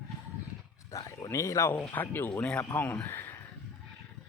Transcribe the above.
สไตล์วันนี้เราพักอยู่นะครับห้อง